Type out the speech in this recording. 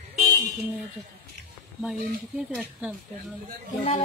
ఇక మీద మా ఇంటికే తెస్తాను పిల్లలు.